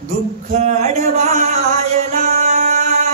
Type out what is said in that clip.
दुःख अडवायला.